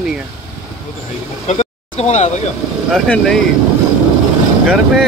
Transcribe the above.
नहीं है। वो तो है ही। कल फोन आया था क्या? अरे नहीं, घर पे।